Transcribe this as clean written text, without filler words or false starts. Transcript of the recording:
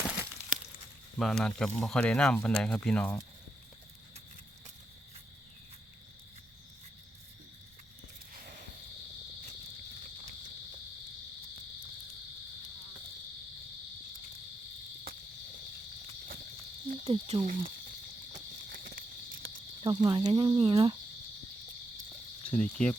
บ่าวนัดก็บ่ค่อยได้นำปานใดครับพี่น้อง มีแต่จูม ดอกน้อยก็ยังมีเนาะ สิได้เก็บ